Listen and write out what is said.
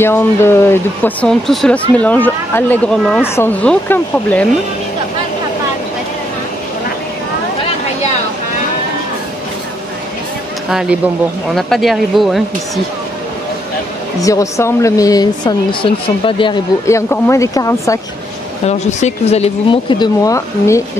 Viande et de poisson, tout cela se mélange allègrement, sans aucun problème. Ah, les bonbons, on n'a pas des Haribo, hein, ici. Ils y ressemblent, mais ce ne sont pas des Haribo. Et encore moins des 40 sacs. Alors je sais que vous allez vous moquer de moi, mais